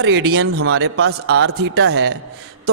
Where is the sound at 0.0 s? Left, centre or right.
Right.